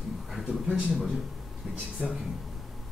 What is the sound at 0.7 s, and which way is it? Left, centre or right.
Speech, centre.